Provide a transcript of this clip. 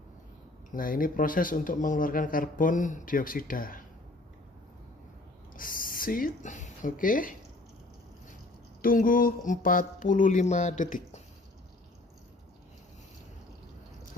Nah, ini proses untuk mengeluarkan karbon dioksida. Sit, oke. Tunggu 45 detik.